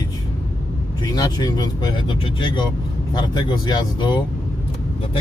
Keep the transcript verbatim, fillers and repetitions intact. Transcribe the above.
Czy inaczej mówiąc, pojechać do trzeciego, czwartego zjazdu, do tego.